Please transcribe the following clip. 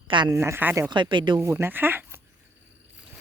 กันนะคะ เดี๋ยวค่อยไปดูนะคะ